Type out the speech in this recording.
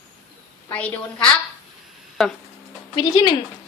ไปโดนครับ วิธีที่หนึ่ง